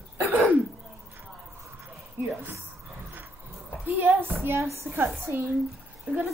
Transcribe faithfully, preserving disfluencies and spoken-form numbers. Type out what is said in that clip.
Yes. Yes, yes, the cutscene. We're gonna